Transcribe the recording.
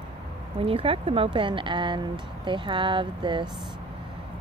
When you crack them open and they have this